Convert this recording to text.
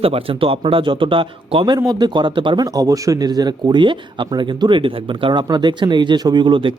পারছেন। তো আপনারা যতটা কমের মধ্যে করাতে পারবেন অবশ্যই নিজেরা করিয়ে আপনারা কিন্তু রেডি থাকবেন। কারণ আপনারা দেখছেন এই যে ছবিগুলো দেখতে।